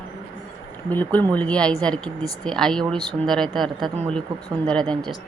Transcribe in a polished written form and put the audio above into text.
बिलकुल मुलगी आईसारखीच दिसते. आई एवढी सुंदर आहे तर अर्थात मुली खूप सुंदर आहे त्यांच्या.